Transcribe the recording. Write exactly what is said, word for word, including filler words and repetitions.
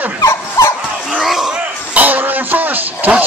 Oliver in first. Two.